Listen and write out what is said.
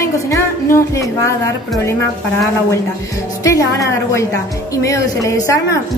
Cocinada no les va a dar problema para dar la vuelta. Si ustedes la van a dar vuelta y medio que se les desarma,